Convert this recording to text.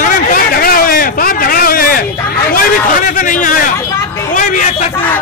सब झगड़ा हुए है, सब झगड़ा हुए है, कोई भी थाने से नहीं आया, कोई भी एक शख्स।